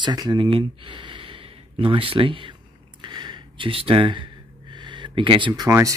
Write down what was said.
Settling in nicely. Just been getting some prices.